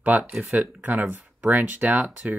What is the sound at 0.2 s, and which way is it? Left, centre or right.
Speech, centre.